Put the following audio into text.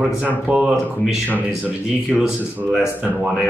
For example, the commission is ridiculous, it's less than 1